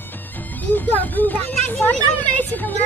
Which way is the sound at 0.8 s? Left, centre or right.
Left.